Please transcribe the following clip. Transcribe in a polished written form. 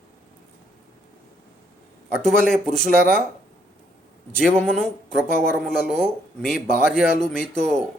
అటువలే పురుషులారా, జీవమును కృపావరములలో మీ భార్యలు మీతో.